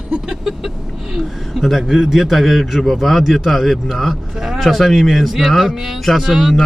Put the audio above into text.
No tak, dieta grzybowa, dieta rybna, Tak. czasami mięsna, Dieta mięsna, czasem.